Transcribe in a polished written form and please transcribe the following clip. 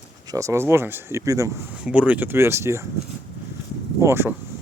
Зараз розложимось і підемо бурити отверстие. Ну а що?